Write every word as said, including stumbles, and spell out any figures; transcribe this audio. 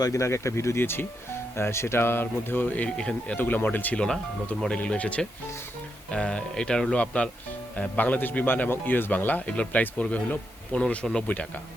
কয়েকদিন আগে একটা ভিডিও দিয়েছি, সেটার মধ্যেও এখানে এতগুলো মডেল ছিল না, নতুন মডেল এগুলো এসেছে। এটা হলো আপনার বাংলাদেশ বিমান এবং ইউএস বাংলা, এগুলোর প্রাইস পড়বে হলো পনেরোশো নব্বই টাকা।